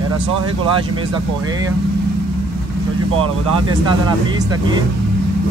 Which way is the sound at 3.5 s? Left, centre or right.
Centre.